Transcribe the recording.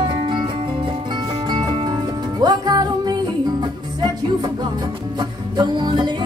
Walk out on me, said you forgone. Don't wanna live.